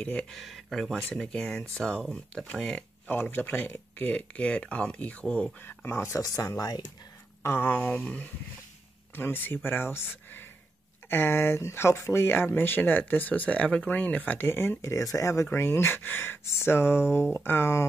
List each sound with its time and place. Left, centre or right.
0.0 s speech: centre
0.3 s speech: centre
3.1 s speech: left
6.0 s speech: left
7.4 s speech: left
7.7 s speech: left
9.1 s speech: left
14.8 s speech: left
15.4 s speech: left